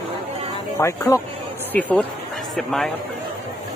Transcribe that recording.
หอยครกซีฟู้ดเสียบไม้ครับ